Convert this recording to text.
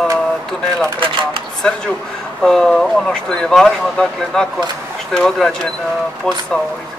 Tunela prema Srđu. Ono što je važno, dakle, nakon što je odrađen posao.